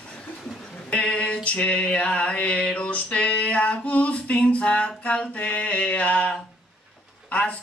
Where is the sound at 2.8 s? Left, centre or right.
Left.